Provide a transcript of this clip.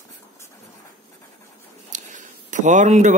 Formed.